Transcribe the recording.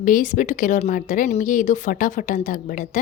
ಬೇಯಿಸ್ಬಿಟ್ಟು ಕೆಲವ್ರು ಮಾಡ್ತಾರೆ, ನಿಮಗೆ ಇದು ಫಟಾಫಟ ಅಂತ ಆಗಿಬಿಡುತ್ತೆ.